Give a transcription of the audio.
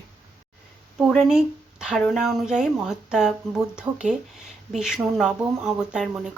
পৌরাণিক ধারণা অনুযায়ী মহাত্মা বুদ্ধকে বিষ্ণুর নবম অবতার মনে।